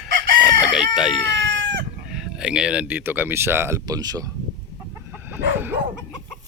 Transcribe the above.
Tagaytay. Ay ngayon nandito kami sa Alfonso.